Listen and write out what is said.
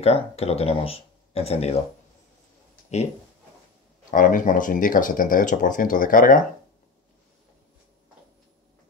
Que lo tenemos encendido. Y ahora mismo nos indica el 78% de carga.